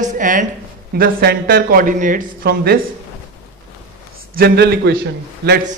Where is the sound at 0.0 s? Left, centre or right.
Right.